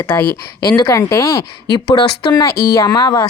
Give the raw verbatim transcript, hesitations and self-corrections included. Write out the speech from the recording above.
ఎందుకంటే ఇప్పుడు వస్తున్న ఈ అమావాస్య.